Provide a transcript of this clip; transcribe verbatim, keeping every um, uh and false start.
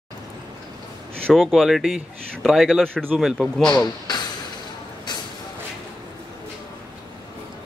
Show quality tri colour Shih Tzu male pup. घुमा बाबू।